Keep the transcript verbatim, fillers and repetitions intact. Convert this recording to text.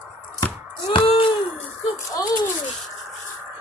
Ooh, come on.